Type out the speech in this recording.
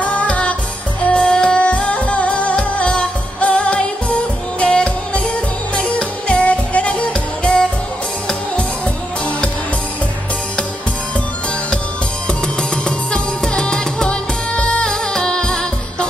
ค เอย เด็ก เด็ก เด็ก เด็ก สงสารพ่อนาคต้อง